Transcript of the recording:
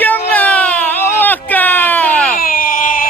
啦！我靠！